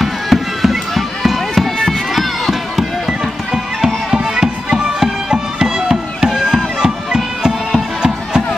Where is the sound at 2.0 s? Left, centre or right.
Centre.